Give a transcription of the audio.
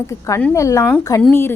எனக்கு கண்ணெல்லாம் கண்ணீர்.